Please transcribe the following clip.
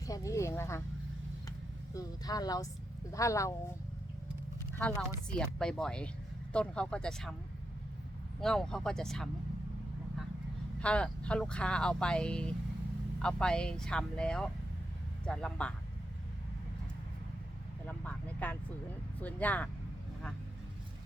แค่นี้เองนะคะ คือถ้าเราเสียบบ่อยๆต้นเขาก็จะช้ำ เง่าเขาก็จะช้ำ นะคะ ถ้าลูกค้าเอาไปชำแล้วจะลำบาก นะคะ จะลำบากในการฝืนยากนะคะ